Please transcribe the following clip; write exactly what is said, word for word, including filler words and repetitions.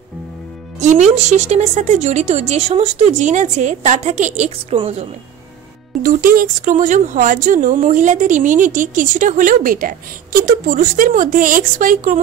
Immune সিস্টেমের সাথে জড়িত যে সমস্ত জিন আছে তা থাকে এক্স ক্রোমোজোমে। দুটি এক্স ক্রোমোজোম হওয়ার জন্য মহিলাদের ইমিউনিটি কিছুটা হলেও বেটার, কিন্তু পুরুষদের মধ্যে এক্স ওয়াই।